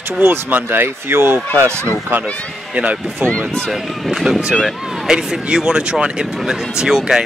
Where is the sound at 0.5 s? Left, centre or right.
Right.